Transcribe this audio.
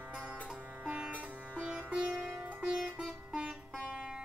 (no speech)